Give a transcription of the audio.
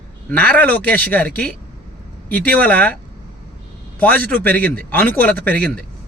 నారా లోకేష్ గారికి ఇటీవల పాజిటివ్ పెరిగింది, అనుకూలత పెరిగింది.